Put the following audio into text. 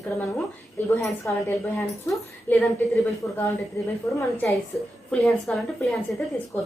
ఇక్కడ మనము elbow hands కావాలంటే ఎల్బో హ్యాండ్స్, లేదంటే 3/4 కావాలంటే 3/4, మన choice. Full hands కావాలంటే ఫుల్ హ్యాండ్స్ అయితే తీసుకోవచ్చు.